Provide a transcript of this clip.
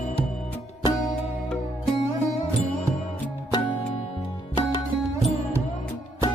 (no speech)